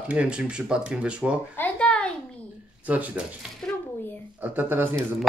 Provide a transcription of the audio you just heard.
Nie wiem, czy mi przypadkiem wyszło. Ale daj mi. Co ci dać? Spróbuję. Ale to teraz nie.